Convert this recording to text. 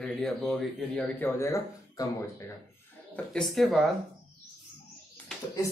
Area, वो area भी क्या हो जाएगा, कम हो जाएगा। तो इसके बाद तो इस।